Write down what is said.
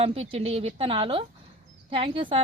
పంపించిండు ఈ విత్తనాలు. Thank you sir.